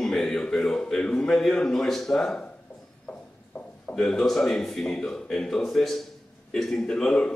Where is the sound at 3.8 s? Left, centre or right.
Centre.